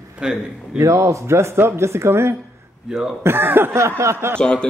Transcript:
Hey. You all dressed up just to come here? Yup. So I think.